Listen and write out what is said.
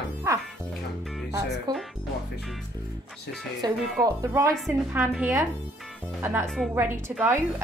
Ah, You can. It's that's cool. Quite efficient. It says here. So we've got the rice in the pan here, and that's all ready to go.